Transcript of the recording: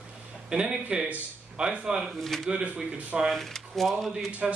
In any case, I thought it would be good if we could find quality